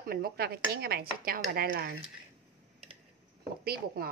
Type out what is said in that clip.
Mình múc ra cái chén, các bạn sẽ cho vào đây là một tí bột ngọt.